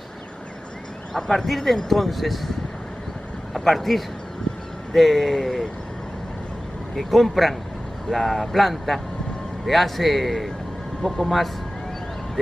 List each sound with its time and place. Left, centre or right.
1.1 s speech: centre
1.4 s a man's voice: centre
3.5 s a man's voice: centre
7.1 s a man's voice: centre